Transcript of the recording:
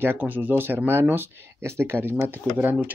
Ya con sus dos hermanos, este carismático y gran luchador.